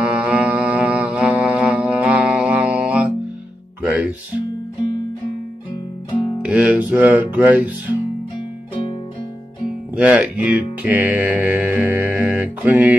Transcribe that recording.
Grace is a grace that you can't clean.